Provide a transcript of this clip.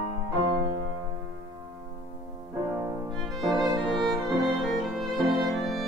(no speech)